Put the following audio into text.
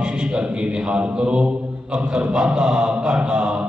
بخشش کر کے نہال کرو۔ اکھر وادھا گھاٹا۔